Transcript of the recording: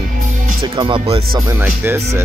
To come up with something like this.